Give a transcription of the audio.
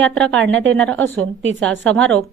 यात्रा काढण्यात येणार असून तिचा समारोप.